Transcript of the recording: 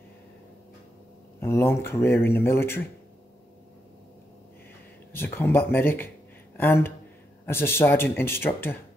A long career in the military, as a combat medic and as a sergeant instructor.